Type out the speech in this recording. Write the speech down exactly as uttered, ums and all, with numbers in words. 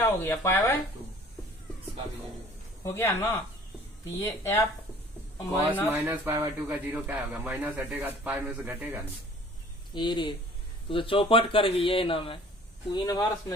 हो गया? Pi by इसका भी जीरो। हो गया ना। तो ये F minus Cos minus pi by two का जीरो क्या होगा? माइनस हटेगा तो पाई में से घटेगा ना। ये रे, तू तो चौपट कर भी ये ना, मैं तू इनवर्स में।